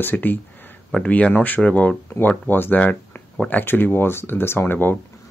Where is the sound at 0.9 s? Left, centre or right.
Left.